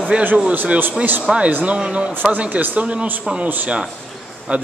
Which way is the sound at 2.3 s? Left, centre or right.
Right.